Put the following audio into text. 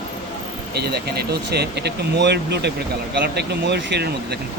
এই যে দেখেন, এটা হচ্ছে, এটা একটু ময়ূর ব্লু টাইপের কালার, কালারটা একটু ময়ূর শেডের মধ্যে দেখেন।